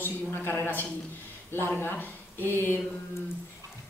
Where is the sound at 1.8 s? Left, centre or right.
Left.